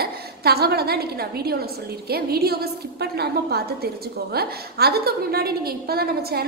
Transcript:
தகவலை தான் இன்னைக்கு நான் வீடியோவில் சொல்லியிருக்கேன். வீடியோவை ஸ்கிப் பண்ணாமல் பார்த்து தெரிஞ்சுக்கோங்க. அதுக்கு முன்னாடி நீங்கள் இப்போ தான் நம்ம சேனல்